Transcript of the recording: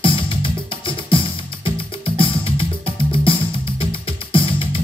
(no speech)